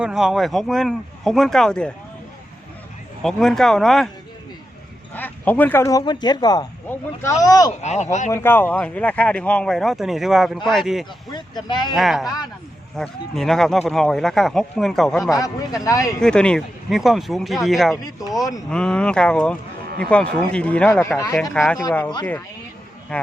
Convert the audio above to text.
พิ่นห้องไว้60,000 69,000เด้69,000เนาะ69,000หรือ67,000ก่อน 69,000 เอา69,000เอาคือราคาที่ห้องไว้เนาะตัวนี้ถือว่าเป็นควายที่ คุยกันได้ราคานั่น นี่นะครับเนาะเพิ่นห้องไว้ราคา69,000 บาท คุยกันได้ คือตัวนี้มีความสูงที่ดีครับ มีตูน อืมครับผมมีความสูงที่ดีเนาะแล้วก็แข้งขาถือว่าโอเค